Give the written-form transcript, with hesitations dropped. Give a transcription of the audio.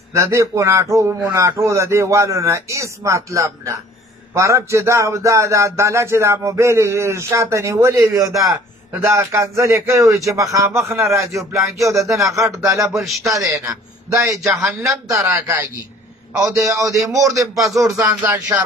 د دې کوناټو موناټو د دې والو نه هیڅ مطلب نه. فرق چې دا دله چې دا موبایل شاته نیولې وي او دا کنځلې کوي چې مخامخ نه راځي او پلانکي، او د ده نه غټ دله بل شته دی نه، دا یې جهنم ته راکاږي. او د مور دې په زور ځان ځان.